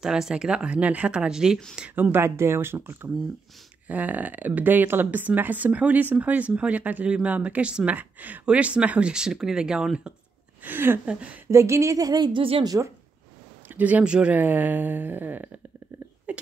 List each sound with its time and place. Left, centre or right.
0.0 s speech: centre
2.0 s speech: right
2.2 s speech: right
3.8 s speech: right
8.5 s speech: right
9.1 s speech: centre
10.6 s speech: right
11.5 s speech: right
12.7 s speech: right
13.7 s speech: right
14.0 s speech: right
14.3 s speech: right
16.3 s a sound: right